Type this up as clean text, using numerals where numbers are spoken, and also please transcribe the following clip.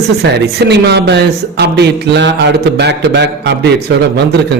சரி, cinema bus அப்டேட்ல அடுத்து back to back அப்டேட்ஸோட வந்திருக்குங்க.